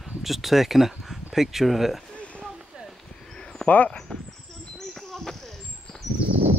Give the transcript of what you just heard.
I've just taken a picture of it. 3 kilometres. What? You've done 3 kilometres.